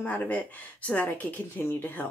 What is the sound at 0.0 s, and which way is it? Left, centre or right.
Speech, centre.